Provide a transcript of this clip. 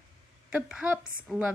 The pups love